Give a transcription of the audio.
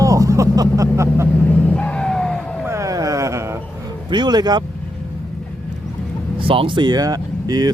แม่ พริ้วเลยครับ 2-4ฮะอี